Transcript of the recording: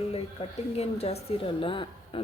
Cutting ಏನು ಜಾಸ್ತಿ ಇರಲ್ಲ.